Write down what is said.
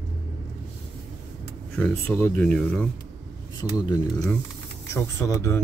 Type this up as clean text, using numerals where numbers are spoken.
Şöyle sola dönüyorum. Sola dönüyorum. Çok sola dön.